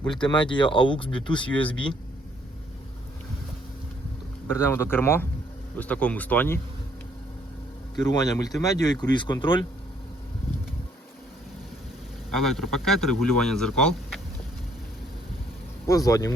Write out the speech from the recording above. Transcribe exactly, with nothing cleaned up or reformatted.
Мультимедіа A U X, Bluetooth, U S B. Перейдемо до керма. Ось в такому стані. Керування мультимедією, круїз-контроль. Електропакет, регулювання дзеркал. По задньому.